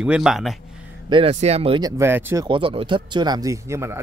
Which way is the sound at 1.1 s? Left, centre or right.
Right.